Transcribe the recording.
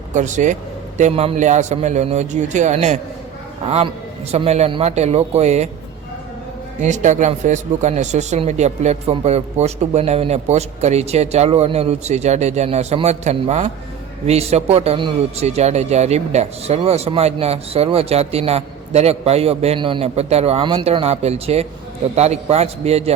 કરશે તે મામલે આ સંમેલન યોજ્યું છે. અને આ સંમેલન માટે લોકોએ ઇન્સ્ટાગ્રામ, ફેસબુક અને social media platform પર પોસ્ટો બનાવીને પોસ્ટ કરી છે. ચાલો અનિરુદ્ધસિંહ જાડેજાના સમર્થનમાં, We support Aniruddhsinh Jadeja Ribda. સર્વ સમાજના, સર્વ જાતિના દરેક ભાઈઓ બહેનોને પધારવા આમંત્રણ આપેલ છે. તો તારીખ 5/2.